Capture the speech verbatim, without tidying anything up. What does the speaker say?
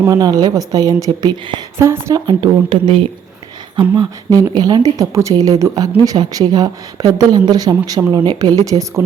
అనుమానాలే వస్తాయని చెప్పి సహస్ర అంటూ ఉంటుంది. అమ్మ, నేను ఎలాంటి తప్పు చేయలేదు. అగ్ని సాక్షిగా పెద్దలందరి సమక్షంలోనే పెళ్లి చేసుకున్నాను.